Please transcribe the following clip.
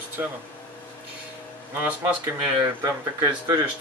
Сцену. Ну а с масками там такая история, что